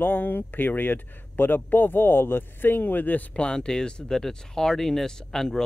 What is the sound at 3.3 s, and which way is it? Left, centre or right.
Speech, centre.